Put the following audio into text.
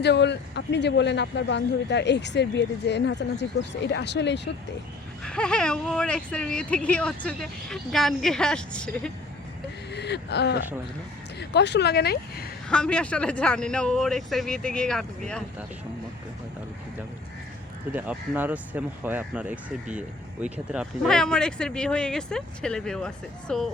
আপনি যে বলেন আপনার বান্ধবী তার এক্সের বিয়েতে যে নাচানাচি করছে, এটা আসলেই সত্যি? হ্যাঁ, ওর এক্সের বিয়েতে গিয়ে হচ্ছে যে গান গেয়ে আসছে। কষ্ট লাগে না? কষ্ট লাগে নাই? আমি আসলে জানি না, ওর এক্সের বিয়েতে গিয়ে গান গেয়ে আসছে। তার সম্পর্কে হয় তাহলে কি যাবে? যদি আপনারও সেম হয় আপনার এক্সের বিয়ে, ওই ক্ষেত্রে আপনি ভাই, আমার এক্সের বিয়ে হয়ে গেছে, ছেলে মেয়েও আছে, সো।